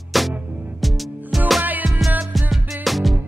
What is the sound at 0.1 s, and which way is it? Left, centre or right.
Music, centre.